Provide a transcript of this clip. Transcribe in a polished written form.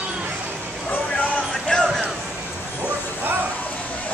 Hola, a dodo.